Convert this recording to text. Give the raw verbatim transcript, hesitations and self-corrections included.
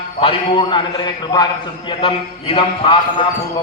பரிபூர்ண அனுகிரக கிருபாகர சித்தியர்த்தம் இதம் பிரார்த்தனா பூர்வ.